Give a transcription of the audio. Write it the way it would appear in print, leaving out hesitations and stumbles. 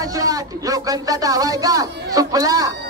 Shot लोकांचा डावा आहे का सुपला.